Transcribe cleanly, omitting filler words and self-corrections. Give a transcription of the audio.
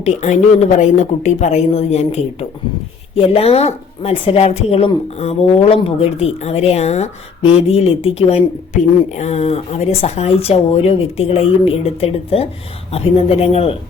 അനു എന്ന് പറയുന്ന കുട്ടി പറയുന്നത് ഞാൻ കേട്ടു. എല്ലാ മത്സരാർത്ഥികളും ആവോളം പുകഴ്ത്തി അവരെ ആ വേദിയിൽ എത്തിക്കുവാൻ അവരെ സഹായിച്ച ഓരോ വ്യക്തികളെയും എടുത്തെടുത്ത് അഭിനന്ദനങ്ങൾ.